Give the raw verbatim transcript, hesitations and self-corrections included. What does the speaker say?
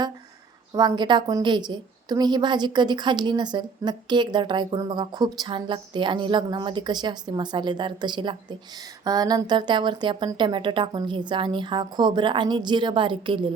वांगे टाकून घ्यायचे. तुम्ही ही भाजी कधी खाल्ली नसेल, नक्की एकदा ट्राय करून बघा, खूप छान लागते आणि लग्नामध्ये कशी असते मसालेदार तशी लागते. नंतर त्यावरती आपण टमॅटो टाकून घ्यायचा आणि हा खोबरं आणि जिरं बारीक केलेलं.